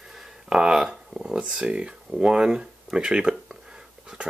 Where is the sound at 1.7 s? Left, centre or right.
Centre.